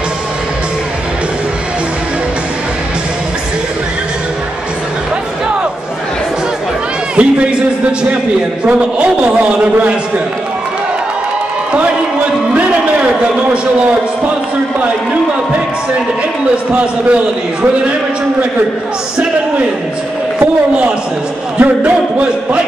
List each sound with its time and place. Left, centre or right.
7.2 s a man's voice: right
12.5 s a sound: right
16.7 s a man's voice: right
20.3 s a man's voice: centre